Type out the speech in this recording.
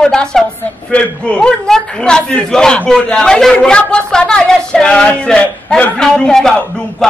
Gold ahyɛ wo se. Fake gold. Wonyɛ krasi a wɔyɛ wia bɔ so a na ayɛ hyɛn. Sɛ yɛfiri Dunkwa. Dunkwa.